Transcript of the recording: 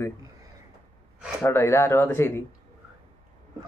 കേട്ടോ, ഇതാരോ അത് ശരി.